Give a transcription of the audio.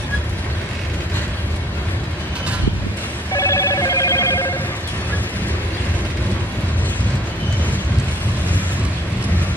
(no speech)